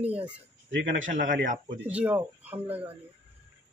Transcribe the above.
नहीं है sir. Reconnection लगा लिया आपको? जी हाँ, हम लगा लिए।